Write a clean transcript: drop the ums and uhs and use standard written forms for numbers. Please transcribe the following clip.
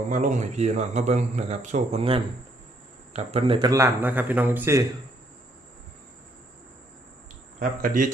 มาลงให้พี่น้องเขาเบิ่งนะครับโชว์ผลงาน ครับเพิ่นได้เป็นล้านนะครับ พี่น้อง FC ครับก็ดี